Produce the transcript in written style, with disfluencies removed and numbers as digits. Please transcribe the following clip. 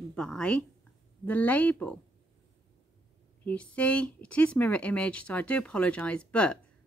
by the label. If you see, it is mirror image, so I do apologise, but